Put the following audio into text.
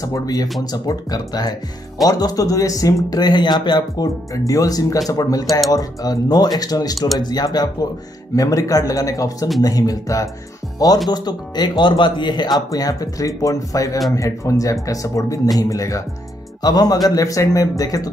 Support भी ये phone support करता है। और दोस्तों जो ये सिम ट्रे है यहाँ पे आपको ड्यूअल सिम का सपोर्ट मिलता है और no external storage, यहाँ पे आपको मेमोरी कार्ड लगाने का ऑप्शन नहीं मिलता। और दोस्तों एक और बात ये है, आपको यहाँ पे 3.5 mm हेडफोन जैक का सपोर्ट भी नहीं मिलेगा। अब हम अगर लेफ्ट साइड में देखें तो।